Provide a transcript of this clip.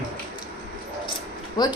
Okay.